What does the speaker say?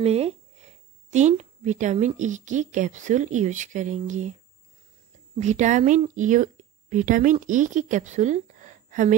में 3 vitamin E की capsule use करेंगे। विटामिन ई की कैप्सूल हमें।